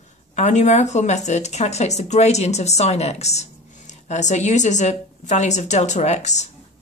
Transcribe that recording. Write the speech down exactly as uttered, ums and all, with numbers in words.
Our numerical method calculates the gradient of sine x. Uh, so it uses the values of delta x.